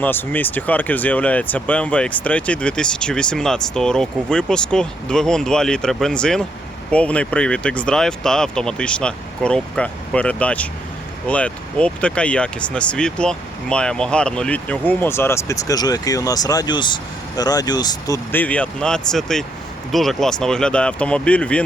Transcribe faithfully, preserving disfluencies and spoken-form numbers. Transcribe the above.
У нас в місті Харків з'являється B M W X три дві тисячі вісімнадцятого року випуску, двигун два літри бензин, повний привід X-Drive та автоматична коробка передач. L E D оптика, якісне світло. Маємо гарну літню гуму. Зараз підскажу, який у нас радіус. Радіус тут дев'ятнадцятий. Дуже класно виглядає автомобіль. Він